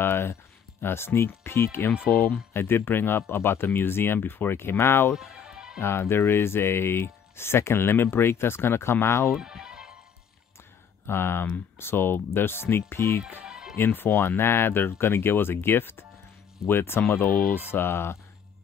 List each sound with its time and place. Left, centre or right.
0.0 s speech: left
5.1 s music: centre
5.8 s speech: left
9.4 s music: centre
11.1 s speech: left
13.5 s music: centre
13.7 s speech: left
17.6 s speech: left